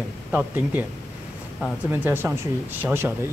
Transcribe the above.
到顶点，啊，这边再上去小小的。